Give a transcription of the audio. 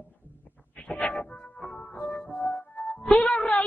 Y los